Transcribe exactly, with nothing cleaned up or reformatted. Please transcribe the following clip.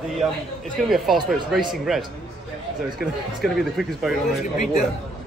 The, um, it's going to be a fast boat. It's racing red, so it's going to it's going to be the quickest boat on the, on the water.